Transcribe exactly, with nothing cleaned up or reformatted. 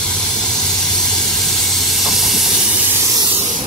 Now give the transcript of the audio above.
(no speech)